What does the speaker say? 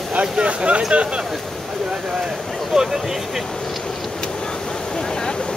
โอเค Ready.